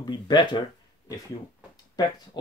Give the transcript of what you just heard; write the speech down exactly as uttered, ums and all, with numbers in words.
Be better if you packed.